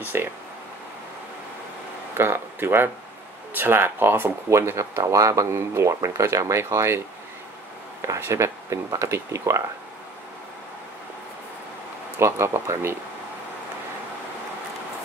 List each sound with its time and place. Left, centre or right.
0.1 s speech: right
2.1 s speech: right
8.0 s speech: right
12.2 s speech: right